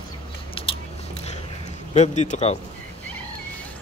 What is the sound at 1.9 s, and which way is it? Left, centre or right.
Speech, left.